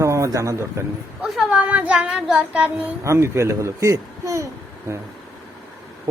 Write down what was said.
আমার জানার দরকার নেই। ওসব আমার জানার দরকার নেই। আমি পেলে হলো কি? হুম। হ্যাঁ।